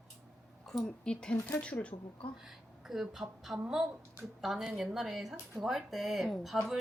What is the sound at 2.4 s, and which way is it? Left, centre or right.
A woman's voice, centre.